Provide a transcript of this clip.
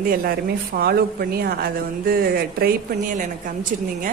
எல்லாருமே ஃபாலோ பண்ணி அதை வந்து ட்ரை பண்ணி அதில் எனக்கு அனுப்பிச்சிருந்தீங்க.